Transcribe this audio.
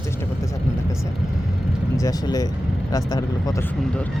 চেষ্টা করতেছি আপনাদের কাছে যে আসলে রাস্তাঘাটগুলো কত সুন্দর।